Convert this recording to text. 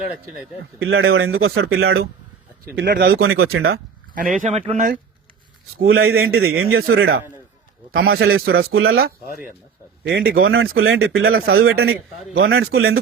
పిల్లాడు ఎవడు ఎందుకు వస్తాడు? పిల్లాడు చదువుకోనికి వచ్చిండా? ఆయన వేషం ఎట్లున్నది? స్కూల్ అయితే ఏంటిది? ఏం చేస్తుర్రు ఈడ? తమాషాలు వేస్తురా స్కూళ్ళల్లో? ఏంటి గవర్నమెంట్ స్కూల్ ఏంటి? పిల్లలకు చదువు పెట్టని గవర్నమెంట్ స్కూల్ ఎందుకు?